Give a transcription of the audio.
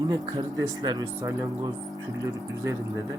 Yine karidesler ve salyangoz türleri üzerinde de.